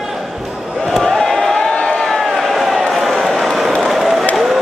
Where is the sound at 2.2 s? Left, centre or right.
Centre.